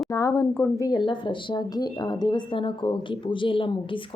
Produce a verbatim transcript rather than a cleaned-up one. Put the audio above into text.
ನಾವು ಅಂದ್ಕೊಂಡ್ವಿ ಎಲ್ಲ ಫ್ರೆಶ್ ಆಗಿ ದೇವಸ್ಥಾನಕ್ಕೆ ಹೋಗಿ ಪೂಜೆ ಎಲ್ಲ ಮುಗಿಸ್ಕೊಂಡು.